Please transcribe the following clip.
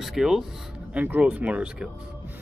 Skills and gross motor skills.